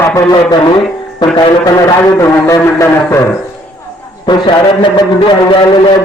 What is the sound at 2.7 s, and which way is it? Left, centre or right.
Speech, left.